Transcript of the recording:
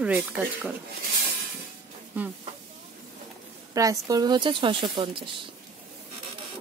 Red কাজ করা। Price পড়বে হচ্ছে 650।